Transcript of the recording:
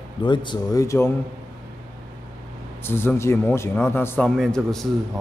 来做彼种直升机的模型，然后它上面这个是。